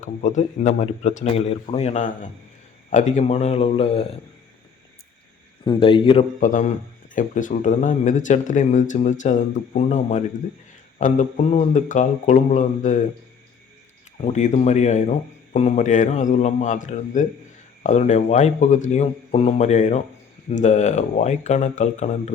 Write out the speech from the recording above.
இருக்கும்போது இந்த மாதிரி பிரச்சனைகள் ஏற்படும். ஏன்னா அதிகமான அளவில் இந்த ஈரப்பதம் எப்படி சொல்கிறதுனா, மிதித்த இடத்துல மிதித்து மிதித்து அது வந்து புண்ணாக மாறிடுது. அந்த புண்ணு வந்து கால் கொழும்பில் வந்து ஒரு இது மாதிரி ஆயிரும், புண்ணு மாதிரி ஆயிரும். அதுவும் இல்லாமல் அதுலேருந்து அதனுடைய வாய் பக்கத்துலேயும் புண்ணு மாதிரி ஆயிரும். இந்த வாய்க்கான கால்கானன்றது.